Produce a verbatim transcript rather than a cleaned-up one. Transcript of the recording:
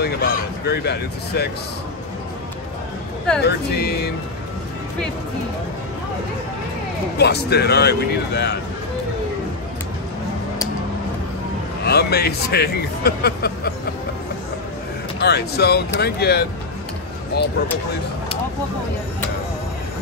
About it. Very bad. It's a six. thirteen. fifteen. Busted. All right, we needed that. Amazing. All right, so can I get all purple, please? All purple, yes.